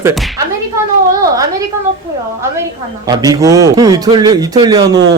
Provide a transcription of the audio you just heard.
아메리카노, 아메리카노 포요. 아메리카노. 아, 미국. 그럼 Italiano.